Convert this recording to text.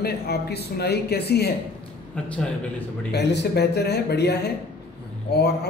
में आपकी सुनाई कैसी है? अच्छा है, पहले से बढ़िया। पहले से बेहतर है, बढ़िया है। और।